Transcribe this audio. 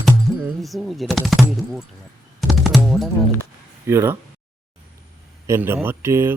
ഈ സൂചിയുടെ ഒക്കെ സ്പീഡ് കൂട്ടണം. ഓടങ്ങട്. എടാ, എന്റെ മറ്റേ.